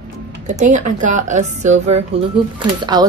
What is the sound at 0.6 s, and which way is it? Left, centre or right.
A woman's voice, right.